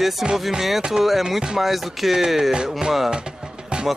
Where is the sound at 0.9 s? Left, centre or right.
Centre.